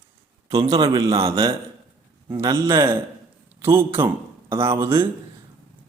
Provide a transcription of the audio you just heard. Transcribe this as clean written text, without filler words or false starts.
தொந்தரவில்லாத நல்ல தூக்கம், அதாவது.